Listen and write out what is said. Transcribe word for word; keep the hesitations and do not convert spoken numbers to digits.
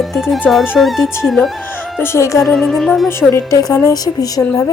থেকে জ্বর সর্দি ছিল, তো সেই কারণে কিন্তু আমার শরীরটা এখানে এসে ভীষণভাবে।